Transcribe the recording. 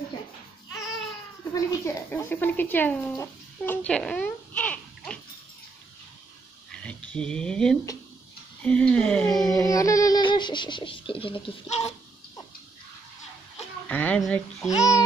Kepala kejap. Kepala kejap. Sekejap. Anakin. Sikit je lagi, sikit. Anakin.